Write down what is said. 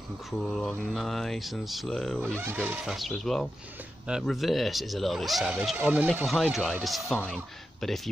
Can crawl along nice and slow, or you can go a bit faster as well. Reverse is a little bit savage. On the nickel hydride it's fine, but if